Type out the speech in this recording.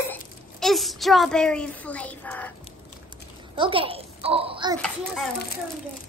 It's strawberry flavor. Okay. Oh,